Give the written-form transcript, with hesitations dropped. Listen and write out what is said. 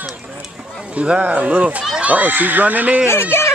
Too high, a little. Uh-oh, she's running in.